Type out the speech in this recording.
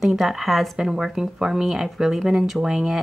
That has been working for me. I've really been enjoying it.